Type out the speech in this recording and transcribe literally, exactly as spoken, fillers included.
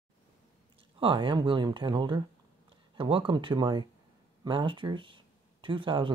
Hi, I'm William Tenholder, and welcome to my Masters two thousand.